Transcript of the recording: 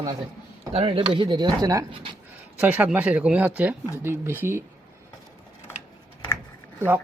আছে, কারণ এটা বেশি দেরি হচ্ছে না, 6-7 মাস এরকমই হচ্ছে। যদি বেশি লক।